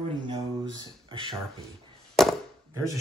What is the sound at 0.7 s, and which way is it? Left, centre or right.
Speech, centre.